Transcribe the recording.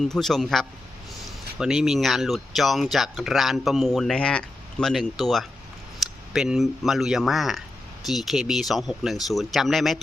ผู้ชมครับ วันนี้มีงานหลุดจองจากรานประมูลนะฮะ มาหนึ่งตัว เป็นมารุยาม่า GKB 2610จำได้ไหม?